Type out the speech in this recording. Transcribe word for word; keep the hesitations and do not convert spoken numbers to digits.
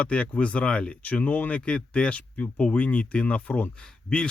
Як в Ізраїлі, чиновники теж пі- повинні йти на фронт. Більше.